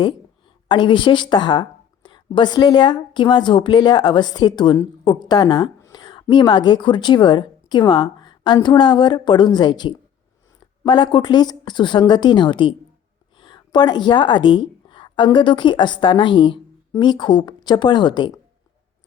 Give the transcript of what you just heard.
आणि विशेषतः बसलेल्या किंवा झोपलेल्या अवस्थेतून उठताना मी मागे खुर्चीवर किंवा अंथरुणावर पडून जायची. मला कुठलीच सुसंगती नव्हती. पण ह्याआधी अंगदुखी असतानाही मी खूप चपळ होते.